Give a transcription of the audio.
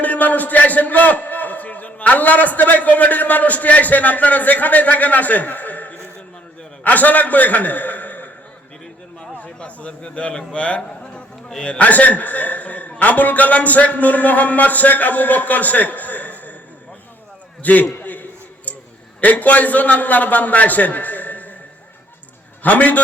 মানুষটি আইসেন গো, আল্লাহ রাস্তে ভাই কমিটির মানুষটি আইসেন, আপনারা যেখানেই থাকেন আসেন, আসা লাগবে এখানে। আসেন। আবুল কালাম শেখ, নূর মোহাম্মদ শেখ, আবু বক্কর শেখ, জি, এই কয়জন আল্লাহর বান্দা আসেন। হামিদুল।